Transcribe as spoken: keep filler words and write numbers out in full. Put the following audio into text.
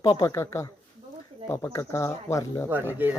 पापा काका, पापा काका वारले आता. वारले गेले.